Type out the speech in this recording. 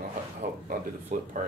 I'll do the flip part.